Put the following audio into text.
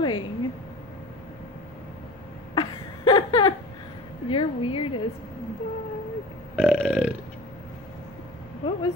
Doing? You're weird as fuck. What was